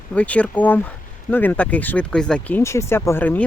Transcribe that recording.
Вечірком. Ну, він такий швидко й закінчився, погримів.